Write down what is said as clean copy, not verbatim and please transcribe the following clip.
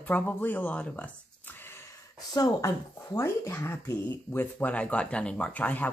Probably a lot of us. So I'm quite happy with what I got done in March. I have